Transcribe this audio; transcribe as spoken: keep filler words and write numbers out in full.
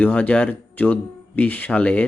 দু হাজার চব্বিশ সালে।